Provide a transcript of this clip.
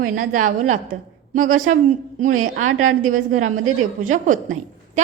होईना जावं लागतं. मग अशामुळे 8-8 दिवस घरामध्ये देवपूजा होत नाही.